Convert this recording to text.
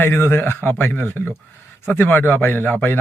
ഇരുന്നത് ആ പയ്യനല്ലല്ലോ, സത്യമായിട്ടും ആ പയ്യനല്ല. ആ പയ്യൻ.